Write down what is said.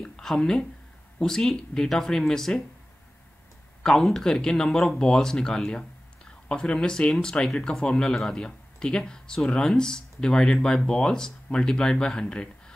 हमने उसी data frame में से काउंट करके number of balls निकाल लिया और फिर हमने same strike rate का फॉर्मूला लगा दिया, ठीक है। So runs divided by balls multiplied by 100।